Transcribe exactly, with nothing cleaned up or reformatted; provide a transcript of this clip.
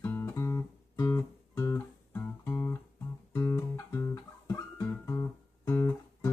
(no speech)